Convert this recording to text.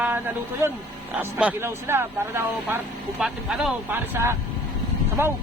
Naluto yun. Aba. Nagkilaw sila para daw, para kumpatim ano, para sa sabaw.